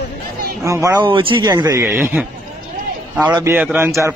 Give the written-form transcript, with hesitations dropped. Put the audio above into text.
પણ ઓછી ગેંગ થઈ ગઈ. આપડે 2, 3, 4.